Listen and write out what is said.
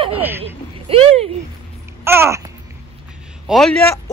Ah! Olha.